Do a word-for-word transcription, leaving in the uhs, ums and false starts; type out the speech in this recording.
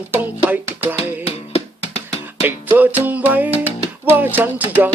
ต้องไปอีกไกล ไอ้เธอจำไว้ ว่าฉันจะยัง